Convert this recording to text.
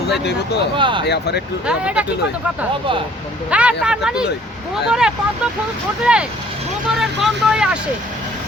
যাইতে হইব তো এই অফার একটু। হ্যাঁ, এটা কি কত কথা? হ্যাঁ, তার মানে গোবরে পদ্ম ফুল ফুটলে গোবরের গন্ধই আসে।